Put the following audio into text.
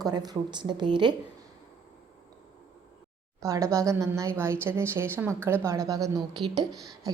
കുറേ ഫ്രൂട്ട്സിന്റെ പേര്. പാഠഭാഗം നന്നായി വായിച്ചതിന് ശേഷം മക്കൾ പാഠഭാഗം നോക്കിയിട്ട്.